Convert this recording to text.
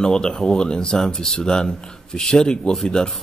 وضع حقوق الإنسان في السودان في الشرق وفي دارفور.